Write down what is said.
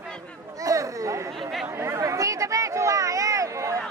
Kita be suai.